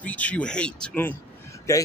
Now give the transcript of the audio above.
Speech you hate. Okay?